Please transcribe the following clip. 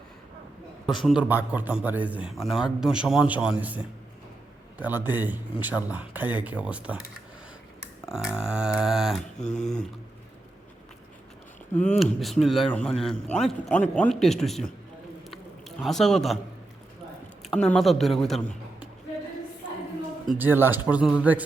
সুন্দর ভাগ করতাম পারি, এই যে মানে একদম সমান সমান হয়েছে। তাহলে দেই ইনশাল্লাহ খাইয়া কি অবস্থা। বিসমিল্লাহির রহমানির রহিম। অনেক অনেক অনেক টেস্ট হয়েছে, হাসা কথা আপনার মাথার ধরে কইতাম যে লাস্ট পর্যন্ত দেখছে।